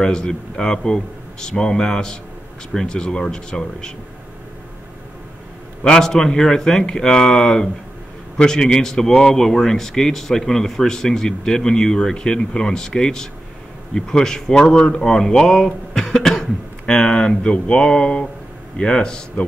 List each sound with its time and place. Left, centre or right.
0.0 s a man's voice: centre
5.9 s a man's voice: centre